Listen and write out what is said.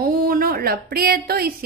Uno, lo aprieto y